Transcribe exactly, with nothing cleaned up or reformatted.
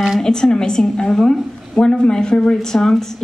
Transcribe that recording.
And it's an amazing album. One of my favorite songs.